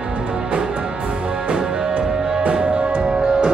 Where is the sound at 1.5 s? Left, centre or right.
Right.